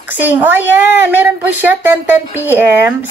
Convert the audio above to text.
Oh, ayan. Meron po siya 10:10 p.m.